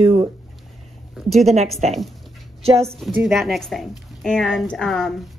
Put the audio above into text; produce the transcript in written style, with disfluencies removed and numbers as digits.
Do the next thing. Just do that next thing. And